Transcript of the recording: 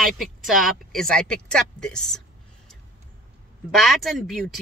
I picked up is I picked up this Bath and Beauty.